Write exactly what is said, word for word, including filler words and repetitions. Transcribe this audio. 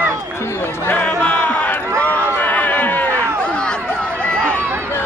Two of them. Come on, Romy!